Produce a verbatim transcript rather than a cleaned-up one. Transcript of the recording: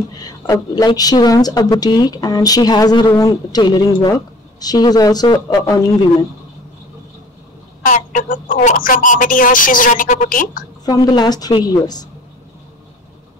Uh, like she runs a boutique and she has her own tailoring work. She is also a earning woman. And uh, from how many years she's running a boutique? From the last three years.